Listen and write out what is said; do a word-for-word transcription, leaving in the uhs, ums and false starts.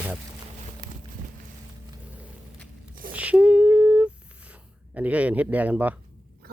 ครับ ชิบ อันนี้ก็เห็นเห็ดแดงกันปะ